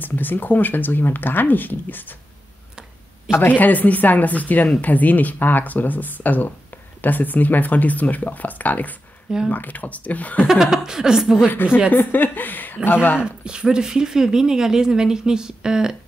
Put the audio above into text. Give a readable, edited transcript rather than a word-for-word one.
Ist ein bisschen komisch, wenn so jemand gar nicht liest. Aber ich kann jetzt nicht sagen, dass ich die dann per se nicht mag. So, das ist, also, das jetzt nicht, mein Freund liest zum Beispiel auch fast gar nichts. Ja. Mag ich trotzdem. Das beruhigt mich jetzt. Aber ja, ich würde viel, viel weniger lesen, wenn ich nicht